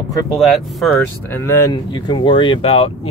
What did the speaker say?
Cripple that first, and then you can worry about, you